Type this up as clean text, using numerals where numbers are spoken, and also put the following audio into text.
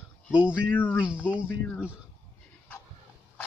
Those ears, those ears.